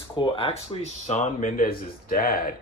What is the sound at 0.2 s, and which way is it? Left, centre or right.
Speech, left.